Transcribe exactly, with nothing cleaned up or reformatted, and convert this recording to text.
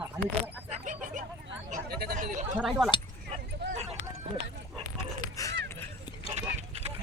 आणि राईट वाला.